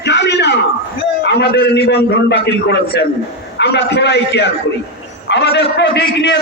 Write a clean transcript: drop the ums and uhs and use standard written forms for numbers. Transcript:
জানি না। আমাদের নিবন্ধন বাতিল করেছেন, আমরা থোড়াই কেয়ার করি। আমাদের প্রতীক নিয়ে।